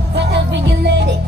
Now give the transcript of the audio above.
Forever your lady.